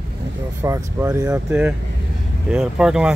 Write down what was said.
Got a Fox body out there. Yeah, the parking lot.